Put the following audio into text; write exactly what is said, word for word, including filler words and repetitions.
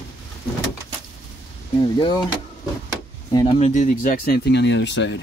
There we go. And I'm gonna do the exact same thing on the other side.